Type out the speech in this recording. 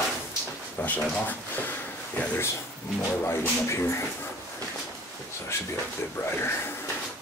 Flashlight off. Yeah, there's more lighting up here, so it should be a bit brighter.